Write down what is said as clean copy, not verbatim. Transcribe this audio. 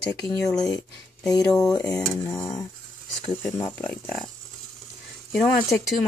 Taking your ladle and scoop them up like that. You don't want to take too much.